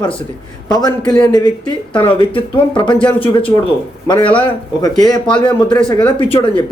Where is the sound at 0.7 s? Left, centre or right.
Centre.